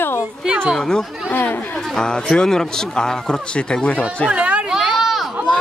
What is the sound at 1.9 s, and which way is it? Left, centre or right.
Speech, centre.